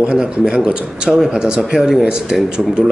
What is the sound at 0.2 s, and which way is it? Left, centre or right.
A man's voice, centre.